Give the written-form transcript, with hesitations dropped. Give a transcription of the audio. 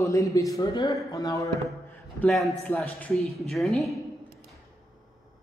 A little bit further on our plant slash tree journey.